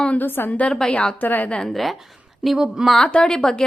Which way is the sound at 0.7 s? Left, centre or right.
Centre.